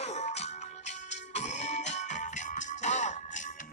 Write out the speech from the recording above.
3, 4।